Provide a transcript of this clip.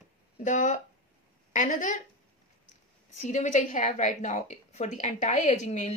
The another serum which I have right now for the anti-aging mainly.